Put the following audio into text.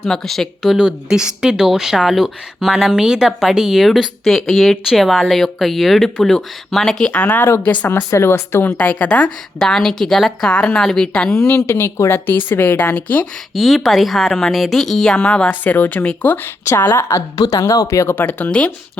శక్తులు, దిష్టి దోషాలు, మన మీద పడి ఏడ్చే వాళ్ళ యొక్క ఏడుపులు, మనకి అనారోగ్య సమస్యలు వస్తూ ఉంటాయి కదా, దానికి గల కారణాలు, వీటన్నింటినీ కూడా తీసివేయడానికి ఈ పరిహారం అనేది ఈ అమావాస్య రోజు మీకు చాలా అద్భుతంగా ఉపయోగపడుతుంది.